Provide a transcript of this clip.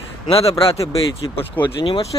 Треба брати биті, пошкоджені машини.